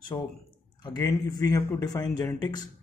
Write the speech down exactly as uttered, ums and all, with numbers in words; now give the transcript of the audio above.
So again, if we have to define genetics,